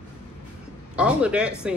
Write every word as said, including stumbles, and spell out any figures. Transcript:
All of that seems.